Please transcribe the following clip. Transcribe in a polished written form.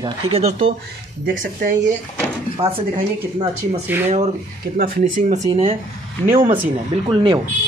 ठीक है दोस्तों, देख सकते हैं ये पास से दिखाइए कितना अच्छी मशीन है और कितना फिनिशिंग मशीन है। न्यू मशीन है, बिल्कुल न्यू।